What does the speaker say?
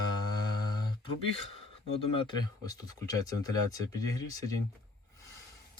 Пробіг на одометрі. Ось тут включається вентиляція, підігрів сидінь.